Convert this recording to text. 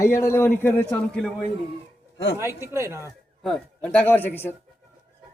आई अडवल्यावानी करणं चालू केलं वहिनी. माईक तिकडे आहे ना. हा, आणि टाका वरच्या खिशात.